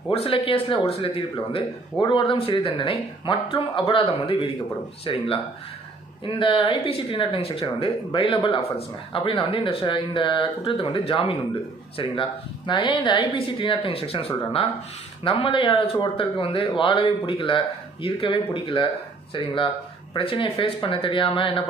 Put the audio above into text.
ஒரு சில கேஸில் ஒரு சில தீர்ப்பில் வந்து ஒரு வருடம் சிறை தண்டனை மற்றும் அபராதம் வந்து விதிக்கப்படும். சரிங்களா? இந்த IPC 309 section வந்து பைலபிள் அஃபென்ஸுங்க. அப்படின்னா வந்து இந்த குற்றத்துக்கு வந்து ஜாமீன் உண்டு. சரிங்களா? நான் ஏன் இந்த IPC 309 section சொல்கிறேன்னா, நம்மளை யாராச்சும் ஒருத்தருக்கு வந்து வாழவே பிடிக்கல, இருக்கவே பிடிக்கல, சரிங்களா, பிரச்சனையை ஃபேஸ் பண்ண தெரியாமல் என்ன